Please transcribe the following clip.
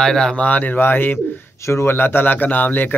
रहमान रहीम। शुरू अल्लाह ताला का नाम लेकर।